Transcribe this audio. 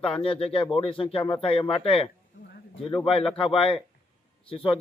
અન્ય જગ્યાએ બહોળી સંખ્યામાં થાય એ માટે જીલુભાઈ લખાભાઈ સિસોદિયા.